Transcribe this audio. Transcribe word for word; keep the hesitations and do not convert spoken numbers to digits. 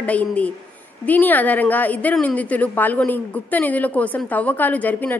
అయింది. దీని ఆధారంగా ఇద్దరు నిందితులు పాల్గొని గుప్త నిధుల కోసం తవ్వకాలు జరిపినట్లు.